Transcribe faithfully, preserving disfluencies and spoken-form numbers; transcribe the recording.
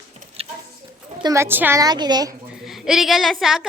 ತುಂಬ ಚೆನ್ನಾಗಿದೆ. ಇವರಿಗೆಲ್ಲ ಸಾಕು.